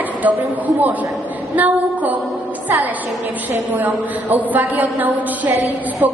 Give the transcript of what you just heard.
W dobrym humorze. Nauką wcale się nie przejmują, a uwagi od nauczycieli.